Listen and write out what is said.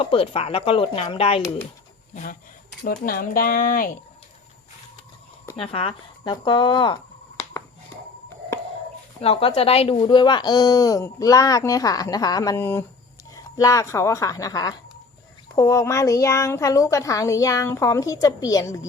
เปิดฝาแล้วก็รดน้ำได้เลยนะคะรดน้ำได้ นะคะ แล้วก็ เราก็จะได้ดูด้วยว่า รากเนี่ยค่ะนะคะ มัน รากเขาอะค่ะนะคะ โผล่ออกมาหรือยังทะลุกระถางหรือยังพร้อมที่จะเปลี่ยนหรือ